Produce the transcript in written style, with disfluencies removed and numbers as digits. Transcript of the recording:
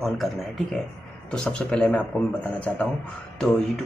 On करना है, ठीक है। तो सबसे पहले मैं आपको बताना चाहता हूँ, तो यूट्यूब।